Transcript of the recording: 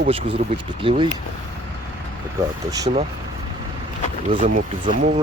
Коробочку зробити петлевий. Така товщина. Веземо під замовлення.